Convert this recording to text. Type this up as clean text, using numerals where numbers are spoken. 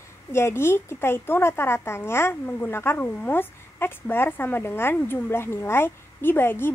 Jadi, kita hitung rata-ratanya menggunakan rumus X bar sama dengan jumlah nilai dibagi